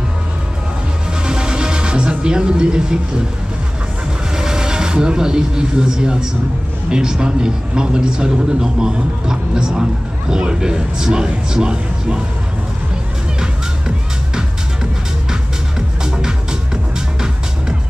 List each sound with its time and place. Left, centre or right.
1.2 s music: right
4.4 s speech: centre
13.4 s music: centre
16.0 s music: centre